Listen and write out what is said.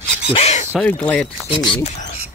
Was so glad to see me.